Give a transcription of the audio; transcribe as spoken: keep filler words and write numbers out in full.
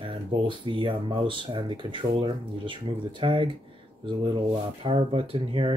And both the uh, mouse and the controller, you just remove the tag. There's a little uh, power button here.